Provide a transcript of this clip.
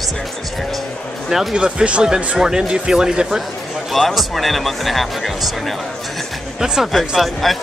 Legislative District. Now that you've officially been sworn in, do you feel any different? Well, I was sworn in a month and a half ago, so no. That's not very exciting. I